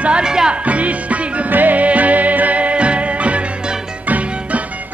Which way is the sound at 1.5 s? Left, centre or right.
Right.